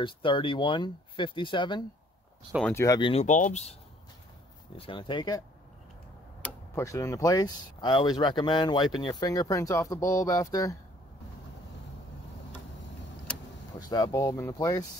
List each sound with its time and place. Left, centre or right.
0.0 s speech: left
4.7 s speech: left
6.4 s speech: centre
13.7 s speech: centre